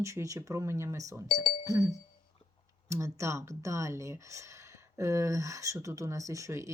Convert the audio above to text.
Закінчуючи променями сонця. Так, далі. Що тут у нас ще?